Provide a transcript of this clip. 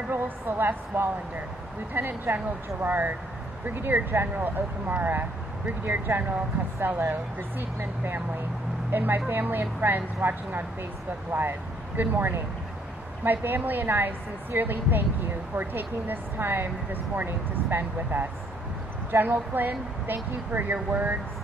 Honorable Celeste Wallander, Lieutenant General Gerard, Brigadier General Okamura, Brigadier General Costello, the Siekman family, and my family and friends watching on Facebook Live. Good morning. My family and I sincerely thank you for taking this time this morning to spend with us. General Flynn, thank you for your words.